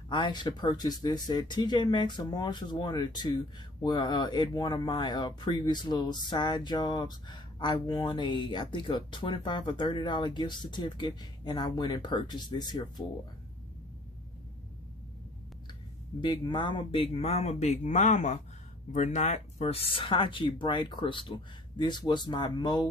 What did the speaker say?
I actually purchased this at TJ Maxx or Marshalls, one of the two, where at one of my previous little side jobs, I won I think a $25 or $30 gift certificate, and I went and purchased this here for. Big Mama, Big Mama, Big Mama, Versace Bright Crystal. This was my